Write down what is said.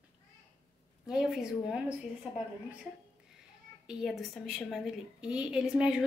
E aí eu fiz o hummus, fiz essa bagunça. E a Dulce tá me chamando ali. E eles me ajudam.